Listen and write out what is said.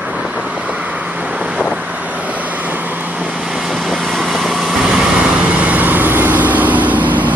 (no speech)